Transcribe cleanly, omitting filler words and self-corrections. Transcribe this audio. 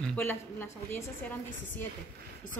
Pues las audiencias eran 17 y son